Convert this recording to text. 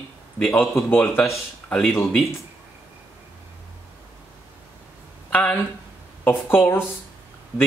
The output voltage a little bit. And of course, the